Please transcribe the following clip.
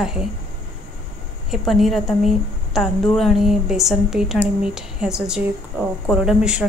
आहे. हे पनीर आता मी तांदूळ आणि बेसन पीठ आणि मीठ ह्याचं जे कोरडं मिश्रण.